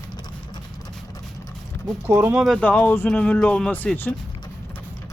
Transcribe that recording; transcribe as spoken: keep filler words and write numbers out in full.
Bu koruma ve daha uzun ömürlü olması için.